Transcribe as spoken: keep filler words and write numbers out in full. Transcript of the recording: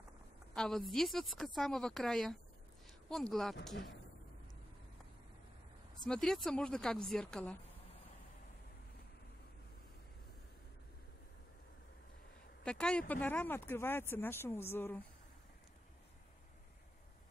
А вот здесь вот с самого края он гладкий. Смотреться можно как в зеркало. Такая панорама открывается нашему взору.